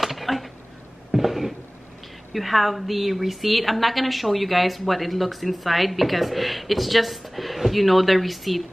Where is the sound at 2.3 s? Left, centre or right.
Centre.